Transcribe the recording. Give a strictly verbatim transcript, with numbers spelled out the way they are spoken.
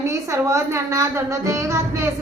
सर्वज्ञांना दंडते घातले.